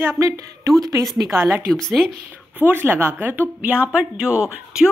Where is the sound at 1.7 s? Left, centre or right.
Centre.